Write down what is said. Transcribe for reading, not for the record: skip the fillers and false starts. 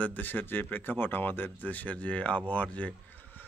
দেশের যে প্রেক্ষাপট, আমাদের দেশের যে আবহাওয়ার যে